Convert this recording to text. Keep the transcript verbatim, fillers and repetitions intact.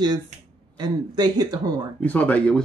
And they hit the horn. We saw that. Yeah, we